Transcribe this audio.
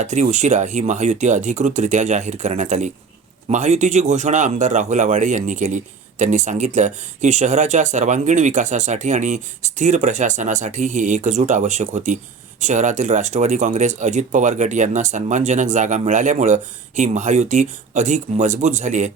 रात्री उशिरा ही महायुती अधिकृतरित्या जाहीर करण्यात आली. महायुतीची घोषणा आमदार राहुल आवाडे यांनी केली. त्यांनी सांगितलं की शहराच्या सर्वांगीण विकासासाठी आणि स्थिर प्रशासनासाठी ही एकजूट आवश्यक होती. शहरातील राष्ट्रवादी काँग्रेस अजित पवार गट यांना सन्मानजनक जागा मिळाल्यामुळं ही महायुती अधिक मजबूत झाली आहे.